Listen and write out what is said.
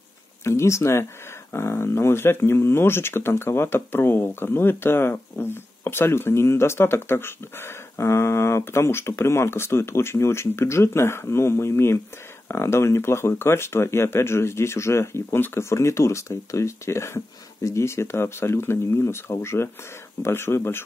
Единственное, на мой взгляд, немножечко тонковата проволока, но это абсолютно не недостаток, так что, потому что приманка стоит очень и очень бюджетно, но мы имеем довольно неплохое качество, и опять же здесь уже японская фурнитура стоит, то есть здесь это абсолютно не минус, а уже большой-большой.